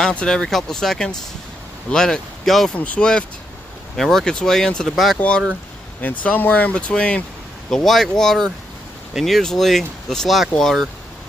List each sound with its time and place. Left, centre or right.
0.0 s speech: centre
2.7 s speech: centre
6.2 s speech: centre